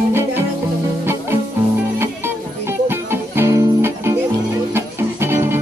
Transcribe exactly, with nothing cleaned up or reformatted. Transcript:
(no speech)